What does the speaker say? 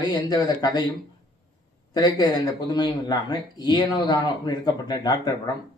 எந்தவித கதையும் திரைக்கதை எந்த புதுமையும் இல்லாமல் ஏனோ தானோ அப்படின்னு எடுக்கப்பட்ட டாக்டர் படம்.